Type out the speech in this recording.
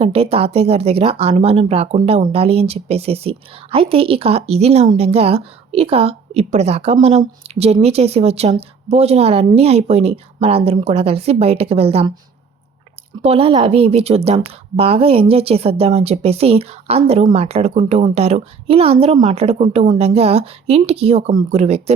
అంటే తాతయ్య గారి దగ్గర అనుమానం రాకుండా ఉండాలి అని చెప్పేసేసి. అయితే ఇక ఇదిలా ఉండగా ఇక ఇప్పటిదాకా మనం జర్నీ చేసి వచ్చాం, భోజనాలన్నీ అయిపోయినాయి, మనందరం కూడా కలిసి బయటకు వెళ్దాం, పొలాలు అవి ఇవి చూద్దాం, బాగా ఎంజాయ్ చేసేద్దాం అని చెప్పేసి అందరూ మాట్లాడుకుంటూ ఉంటారు. ఇలా అందరూ మాట్లాడుకుంటూ ఉండగా ఇంటికి ఒక ముగ్గురు వ్యక్తులు.